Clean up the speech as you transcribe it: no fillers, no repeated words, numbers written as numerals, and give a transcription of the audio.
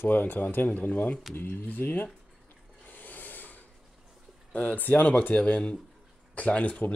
Vorher in Quarantäne drin waren. Diese hier. Cyanobakterien, kleines Problem.